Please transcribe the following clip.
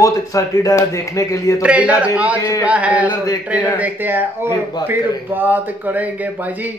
बहुत एक्साइटेड है देखने के लिए, तो ट्रेलर आ चुका है, ट्रेलर देखते हैं और फिर बात करेंगे भाई जी।